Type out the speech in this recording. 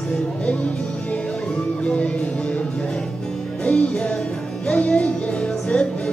Said, hey, yeah, yeah, yeah, yeah. Hey, yeah, yeah, yeah, yeah. I said, hey.